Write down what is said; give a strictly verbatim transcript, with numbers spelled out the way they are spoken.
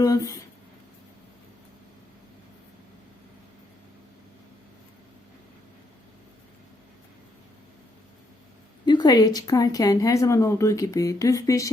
Yukarıya çıkarken her zaman olduğu gibi düz bir